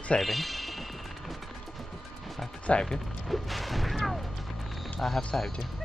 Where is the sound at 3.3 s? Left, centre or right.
Centre.